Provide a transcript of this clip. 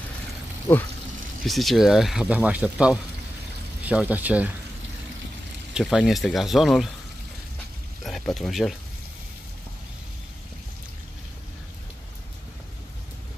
Pisicile abia mă așteptau. Și uitați ce fain este gazonul. Are pătrunjel.